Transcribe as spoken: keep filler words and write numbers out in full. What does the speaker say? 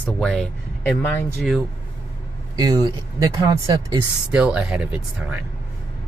Away. And mind you, the concept is still ahead of its time.